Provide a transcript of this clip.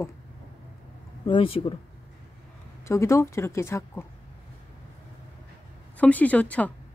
이런 식으로. 저기도 저렇게 작고. 솜씨 좋죠?